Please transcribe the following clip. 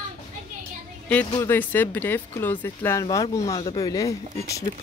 Evet, burada ise bref klozetler var. Bunlar da böyle üçlü.